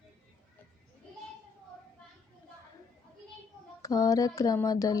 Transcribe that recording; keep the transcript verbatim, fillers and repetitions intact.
ಕಾರ್ಯಕ್ರಮದಲ್ಲಿ.